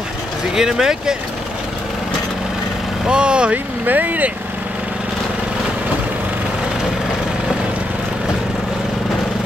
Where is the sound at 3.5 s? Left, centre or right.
Right.